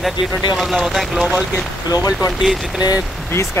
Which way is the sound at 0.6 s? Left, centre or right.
Centre.